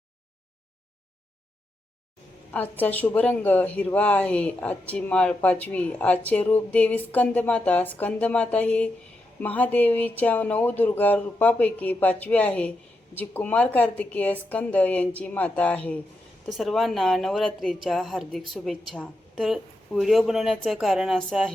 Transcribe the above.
आजचा शुभ रंग हिरवा आहे. आजची माळ पाचवी. आजचे रूप देवी स्कंदमाता. स्कंदमाता ही महादेवीच्या नवदुर्गा रूपापैकी पाचवी आहे, जी कुमार कार्तिकेय स्कंद यांची माता आहे. तर सर्वांना नवरात्रीच्या हार्दिक शुभेच्छा. तर व्हिडिओ बनवण्याचं कारण असं आहे.